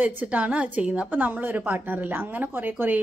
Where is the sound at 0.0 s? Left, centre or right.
Centre.